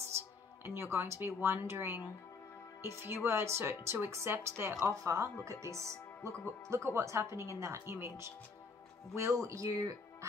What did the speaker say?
And you're going to be wondering if you were to accept their offer. Look at this. Look at what's happening in that image. Will you